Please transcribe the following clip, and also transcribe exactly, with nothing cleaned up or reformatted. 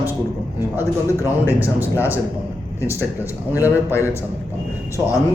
கொடுக்கணும். அதுக்கு வந்து ground exams class எடுப்பாங்க இன்ஸ்ட்ரக்டர்ஸ்லாம். அவங்க எல்லாருமே பைலட்ஸாக இருப்பாங்க. ஸோ அந்த.